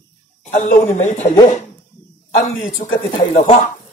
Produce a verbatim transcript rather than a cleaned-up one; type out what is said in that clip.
An lo ni mai thei e. An ni chu ka ti thei lo va.